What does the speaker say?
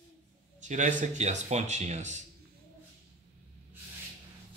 Tirar isso aqui, as pontinhas.